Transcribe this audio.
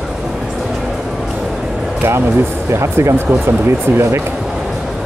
Ja, man sieht, der hat sie ganz kurz, dann dreht sie wieder weg.